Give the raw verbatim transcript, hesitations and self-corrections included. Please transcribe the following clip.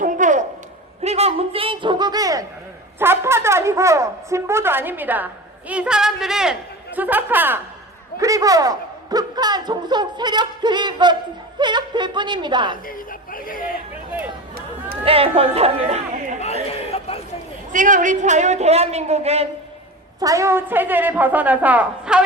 종북 그리고 문재인 조국은 좌파도 아니고 진보도 아닙니다. 이 사람들은 주사파 그리고 북한 종속 세력들일 것, 세력들 뿐입니다. 네, 감사합니다. 지금 우리 자유 대한민국은 자유 체제를 벗어나서 사회